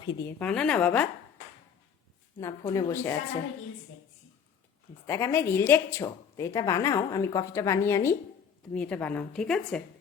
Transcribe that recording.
দিয়ে বানা না বাবা, না ফোনে বসে আছে। ইনস্টাগ্রামে রিল দেখছো তো এটা বানাও, আমি কফিটা বানিয়ে আনি, তুমি এটা বানাও, ঠিক আছে?